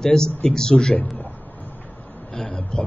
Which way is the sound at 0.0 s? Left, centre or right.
Centre.